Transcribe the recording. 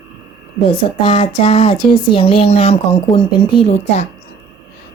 เดอะสตาร์จ้า ชื่อเสียงเรียงนามของคุณเป็นที่รู้จัก